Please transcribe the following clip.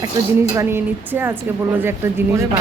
একটা জিনিস বানিয়ে নিচ্ছে। আজকে বললো যে একটা জিনিস।